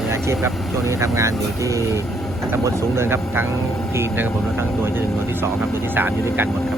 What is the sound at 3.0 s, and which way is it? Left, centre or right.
Speech, right.